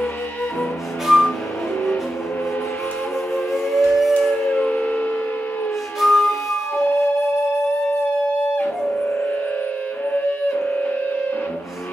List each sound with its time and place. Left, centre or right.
1.0 s music: centre
3.5 s a sound: centre
4.6 s siren: left
5.9 s flute: centre
10.1 s music: left